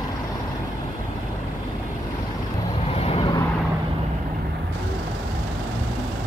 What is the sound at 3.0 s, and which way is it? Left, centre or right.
Vehicle, left.